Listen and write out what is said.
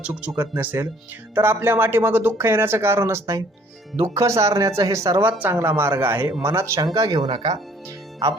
चुकचुकत नसेल तर आपल्या माठीमागं दुःख येण्याचं कारणच नाही. दुःख सारण्याचं हे सर्वात चांगला मार्ग आहे. मनात शंका घेऊ नका.